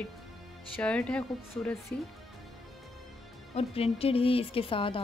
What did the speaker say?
Shirt है खूबसूरत सी और प्रिंटेड ही इसके साथ।